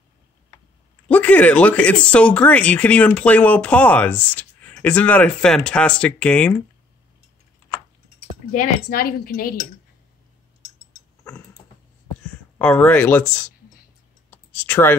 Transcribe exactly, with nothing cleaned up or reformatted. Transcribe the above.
Look at it. Look, it's so great. You can even play while paused. Isn't that a fantastic game? Damn it, it's not even Canadian. All right, let's, let's try.